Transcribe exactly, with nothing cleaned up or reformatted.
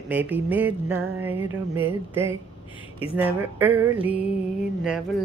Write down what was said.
Maybe midnight or midday. He's never early, never.